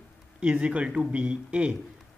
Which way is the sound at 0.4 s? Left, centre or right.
Right.